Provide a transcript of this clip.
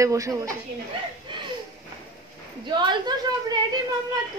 বসে বসে। জল তো সব রেডি মাম্মা।